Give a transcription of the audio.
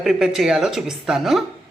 Prepare చేయాలో చూపిస్తాను.